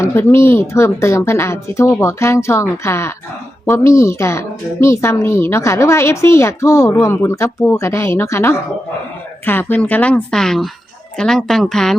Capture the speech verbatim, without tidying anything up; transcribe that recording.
เพิ่นมีเพิ่มเติมเพิ่นอาจสิโทรบอกทางช่องค่ะบ่มีก็มีซ้ำนี้เนาะค่ะ หรือว่า FC อยากโทรร่วมบุญกับปู่ก็ได้เนาะค่ะเนาะ ค่ะ เพิ่นกำลังสร้างกำลังตั้งฐาน